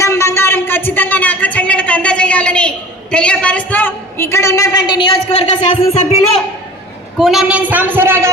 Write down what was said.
బంగారం ఖచ్చితంగా నా అక్క చెల్లెలకు అందజేయాలని తెలియపరుస్తూ ఇక్కడ ఉన్నటువంటి నియోజకవర్గ శాసనసభ్యులు కూనంనేని సాంబశివరావు.